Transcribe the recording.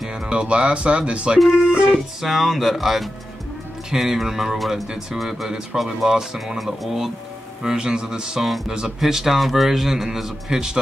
Piano. So last I have this like synth sound that I can't even remember what I did to it, but it's probably lost in one of the old versions of this song. There's a pitched down version and there's a pitched